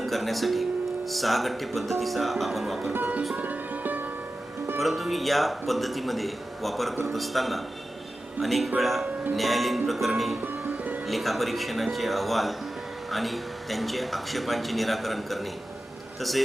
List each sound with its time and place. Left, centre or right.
0.0 s speech: centre
2.9 s music: right
4.8 s speech: centre